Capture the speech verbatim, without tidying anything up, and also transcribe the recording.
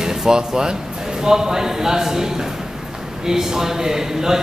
The fourth one? The fourth one, lastly, is on the.